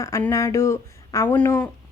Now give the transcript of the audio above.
అన్నాడు. అవును.